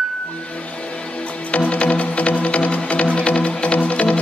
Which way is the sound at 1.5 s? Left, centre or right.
Left.